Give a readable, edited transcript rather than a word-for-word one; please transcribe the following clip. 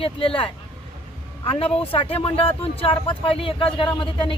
घेतलेला आहे. अण्णाभाऊ साठे मंडळातून 4-5 फायली एकाच घरामध्ये त्यांनी.